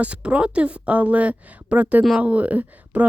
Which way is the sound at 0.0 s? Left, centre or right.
Right.